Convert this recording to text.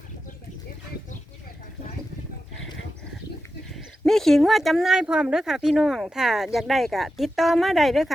มีขี้งัวจำหน่ายพร้อมเด้อค่ะพี่น้อง ถ้าอยากได้ก็ติดต่อมาได้เด้อค่ะ